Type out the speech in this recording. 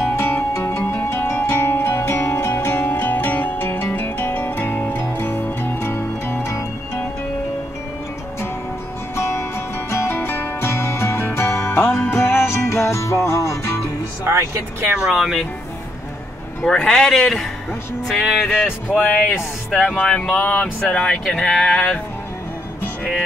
Unpleasant platform. All right, get the camera on me. We're headed to this place that my mom said I can have.